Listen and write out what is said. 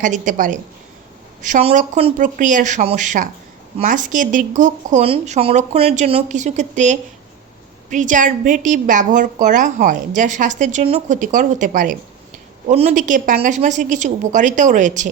দিতে পারে। সংরক্ষণ প্রক্রিয়ার সমস্যা। মাছকে দীর্ঘক্ষণ সংরক্ষণের জন্য কিছু ক্ষেত্রে প্রিজারভেটিভ ব্যবহার করা হয়, যা স্বাস্থ্যের জন্য ক্ষতিকর হতে পারে। অন্যদিকে পাঙ্গাস মাছের কিছু উপকারিতাও রয়েছে।